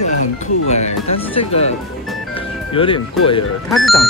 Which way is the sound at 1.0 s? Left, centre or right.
Centre.